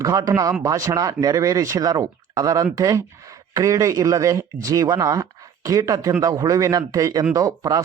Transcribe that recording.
ಉದ್ಘಾಟನಾ ಭಾಷಣ ನೆರವೇರಿಸಿದರು. ಅದರಂತೆ ಕ್ರೀಡೆ ಇಲ್ಲದೆ ಜೀವನ ಕೀಟ ತಿಂದ ಹುಳುವಿನಂತೆ ಎಂದು.